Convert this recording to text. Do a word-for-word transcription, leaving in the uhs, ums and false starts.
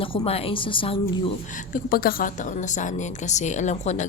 Na kumain sa Sangyo. Pagkakataon na sana yan kasi alam ko na.